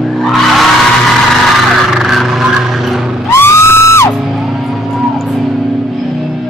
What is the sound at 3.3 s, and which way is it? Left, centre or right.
Music, left.